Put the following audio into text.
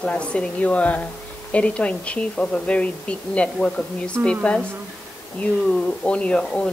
Glass ceiling. You are editor-in-chief of a very big network of newspapers. You own your own.